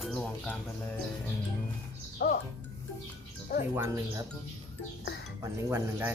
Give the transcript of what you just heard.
รวมกันไปเลย ในวันหนึ่งครับ วันนี้วันหนึ่งได้